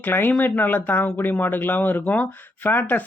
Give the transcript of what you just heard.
Climate நல்லா தாங்கக்கூடிய மாடுகளாகவும் இருக்கும். ஃபேட்டை.